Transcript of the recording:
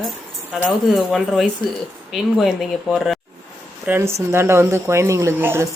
அதாவது 1.5 வயசு பெண் குழந்தைங்க போடுற. ஃப்ரெண்ட்ஸ், இந்தாண்ட வந்து குழந்தைங்களுக்கு ட்ரெஸ்.